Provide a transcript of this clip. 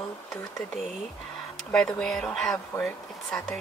Do today. By the way, I don't have work. It's Saturday.